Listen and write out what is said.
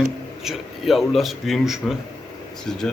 Şöyle yavrular büyümüş mü sizce?